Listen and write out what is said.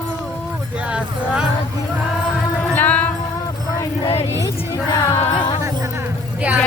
पंढरीची जाऊ.